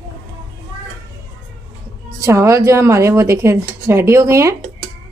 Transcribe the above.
चावल जो हमारे वो देखें रेडी हो गए हैं।